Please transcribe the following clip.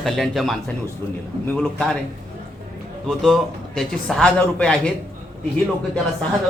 कल्याणच्या माणसाने उचलून नेलं. मी बोललो, का रे? तो तो त्याचे 6,000 रुपये आहेत, ती ही लोक त्याला 6,000.